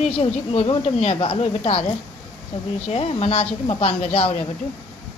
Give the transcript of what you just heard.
ꯁꯧꯒ꯭ꯔꯤꯁꯦ ꯍꯧꯖꯤꯛ ꯂꯣꯏꯕ ꯃꯇꯝꯅꯦꯕ, ꯑꯂꯣꯏꯕ ꯇꯥꯔꯦ꯫ ꯁꯧꯒ꯭ꯔꯤꯁꯦ ꯃꯅꯥꯁꯦ ꯑꯗꯨꯝ ꯃꯄꯥꯟꯒ ꯌꯥꯎꯔꯦꯕ ꯑꯗꯨ꯫